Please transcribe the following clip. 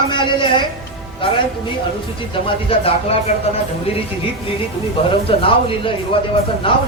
मिळालेले आहे? कारण तुम्ही अनुसूचित जमातीचा दाखला करताना धवलिरीची रीत लिहिली, तुम्ही बहरमचं नाव लिहिलं, हिरवादेवाचं नाव.